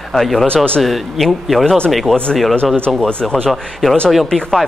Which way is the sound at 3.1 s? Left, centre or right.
Left.